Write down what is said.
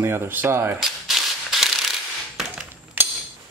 The other side.